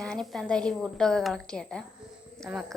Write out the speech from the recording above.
ഞാനിപ്പോൾ എന്തായാലും ഈ വുഡൊക്കെ കളക്ട് ചെയ്യട്ടെ. നമുക്ക്.